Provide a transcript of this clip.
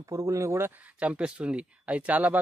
పురుగుల్ని కూడా చంపేస్తుంది. అది చాలా బాగా.